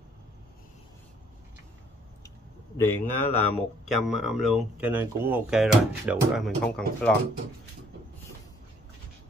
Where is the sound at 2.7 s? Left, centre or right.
Centre.